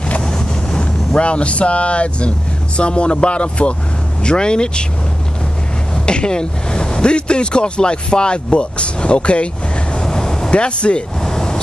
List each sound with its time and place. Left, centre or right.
0.3 s vehicle: left
2.8 s speech: left
6.0 s speech: left
9.9 s vehicle: centre
10.5 s speech: left
11.2 s vehicle: centre